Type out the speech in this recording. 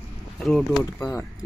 Road वोड पर।